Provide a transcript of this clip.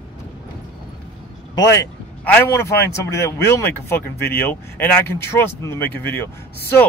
But I want to find somebody that will make a fucking video, and I can trust them to make a video. So,